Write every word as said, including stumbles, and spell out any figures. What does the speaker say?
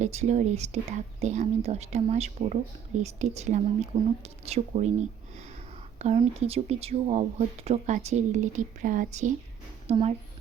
বলেছিল রেস্টে থাকতে। আমি দশটা মাস পুরো রেস্টে ছিলাম, আমি কোনো কিচ্ছু করিনি। কারণ কিছু কিছু অভদ্র কাছের রিলেটিভরা আছে তোমার।